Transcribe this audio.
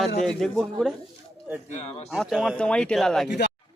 দেখবো কি করে? আমার তোমারই টেলার লাগে।